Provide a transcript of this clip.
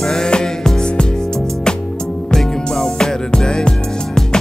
Thinking about better days.